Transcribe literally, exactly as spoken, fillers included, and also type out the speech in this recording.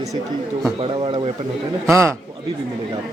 जैसे कि जो बड़ा बड़ा वेपन होता है ना, हाँ। वो अभी भी मिलेगा आपको।